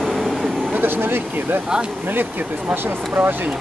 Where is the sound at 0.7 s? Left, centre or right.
Right.